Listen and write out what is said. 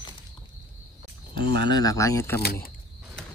มันมาเลยหลากหลายเห็ดครับมื้อนี้